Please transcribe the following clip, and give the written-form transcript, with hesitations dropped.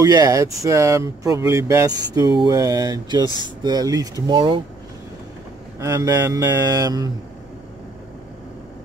Yeah, it's probably best to just leave tomorrow and then.